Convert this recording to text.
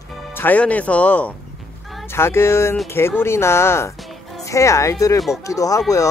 자연에서 작은 개구리나 새 알들을 먹기도 하고요.